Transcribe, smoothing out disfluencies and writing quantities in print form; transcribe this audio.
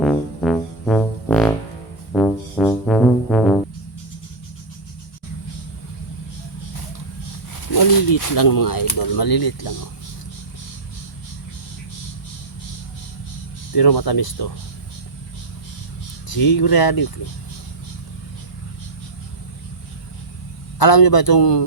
Maliliit lang mga idol, maliliit lang oh. Pero matamis to. Sigurado ko. Alam niyo ba itong